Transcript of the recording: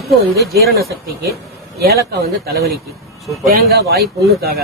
உப்பு வந்து ஜீரண சக்திக்கு, ஏலக்காய் வந்து தலைவலிக்கு, தேங்காய் வாய் புண்ணுக்காக.